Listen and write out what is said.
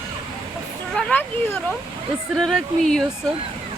Isırarak yiyorum. Isırarak mı yiyorsun?